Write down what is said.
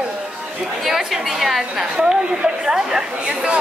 Мне очень приятно. Я так рада. Я тоже.